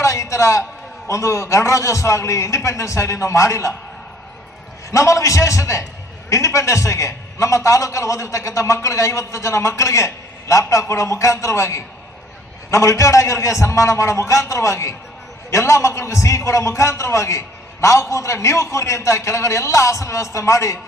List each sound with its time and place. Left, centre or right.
0.0 s a sound: left
1.0 s a man's voice: left
4.9 s a man's voice: left